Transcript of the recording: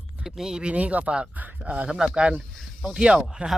คลิปนี้ EP นี้ก็ฝากสำหรับการท่องเที่ยวนะครับ